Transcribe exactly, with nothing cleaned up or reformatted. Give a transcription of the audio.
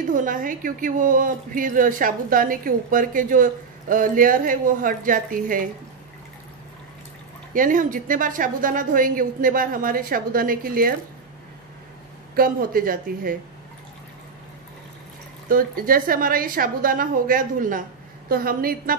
धोना है क्योंकि वो फिर साबूदाने के ऊपर के जो लेयर है वो हट जाती है। यानी हम जितने बार साबूदाना धोएंगे उतने बार हमारे साबूदाने की लेयर कम होते जाती है। तो जैसे हमारा ये साबूदाना हो गया धुलना, तो हमने इतना।